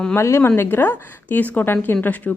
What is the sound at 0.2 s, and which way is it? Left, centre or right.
A woman's voice, left.